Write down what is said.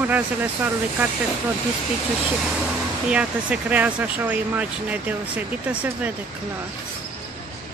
Razele soarelui cad pe frontispiciu și iată, se creează așa o imagine deosebită, se vede clar.